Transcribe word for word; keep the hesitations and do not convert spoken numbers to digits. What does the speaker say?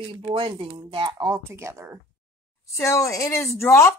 Be blending that all together. So it is dropped.